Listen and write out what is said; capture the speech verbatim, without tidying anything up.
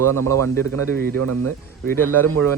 നമ്മളെ വണ്ടി എടുക്കുന്ന ഒരു വീഡിയോ ആണെന്ന്. വീഡിയോ എല്ലാവരും മുഴുവൻ.